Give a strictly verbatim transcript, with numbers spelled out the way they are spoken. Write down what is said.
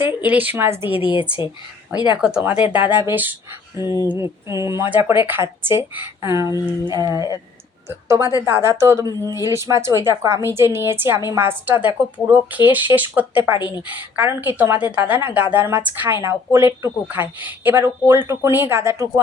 ইলিশ মাছ দিয়ে দিয়েছে। ওই দেখো তোমাদের দাদা বেশ মজা করে খাচ্ছে। তোমাদের দাদা তো ইলিশ মাছ, ওই দেখো আমি যে নিয়েছি, আমি মাছটা দেখো পুরো খেয়ে শেষ করতে পারিনি। কারণ কি তোমাদের দাদা না গাদার মাছ খায় না, ও কোলেরটুকু খায়। এবার ও কোলটুকু নিয়ে গাদাটুকু।